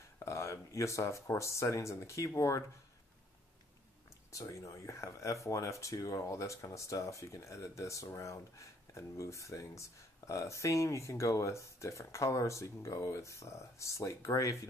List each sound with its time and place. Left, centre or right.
0.2 s speech: left
4.3 s speech: left